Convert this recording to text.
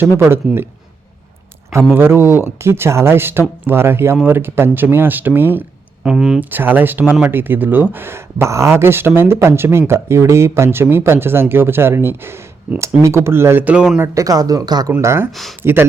పడుతుంది. అమ్మవారికి చాలా ఇష్టం వారాహి అమ్మవారికి పంచమి అష్టమి చాలా ఇష్టం అనమాట. ఈ తిథులు బాగా ఇష్టమైంది పంచమి. ఇంకా ఈవిడి పంచమి పంచసంఖ్యోపచారిణి. మీకు ఇప్పుడు లలితలో ఉన్నట్టే కాకుండా ఈ తల్లి.